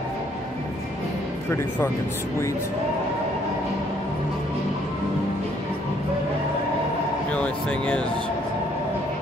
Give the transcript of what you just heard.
Pretty fucking sweet. The only thing is,